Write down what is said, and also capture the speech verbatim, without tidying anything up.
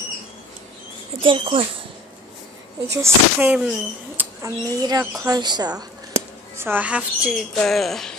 I did it. It just came a meter closer, so I have to go.